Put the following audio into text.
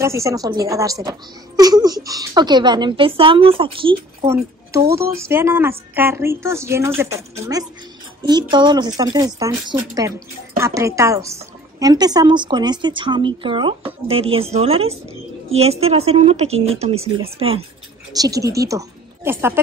Así se nos olvida dárselo. Ok, vean, empezamos aquí con todos, vean nada más, carritos llenos de perfumes y todos los estantes están súper apretados. Empezamos con este Tommy Girl de $10 y este va a ser uno pequeñito, mis amigas, vean, chiquititito. Está